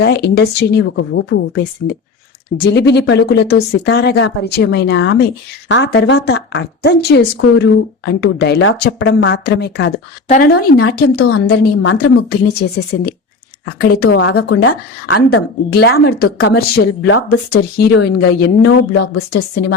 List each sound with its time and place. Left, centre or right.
0.0 s a woman's voice: left
14.0 s a woman's voice: left